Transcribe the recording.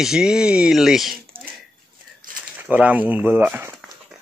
Hilih. Ora mumbul kok.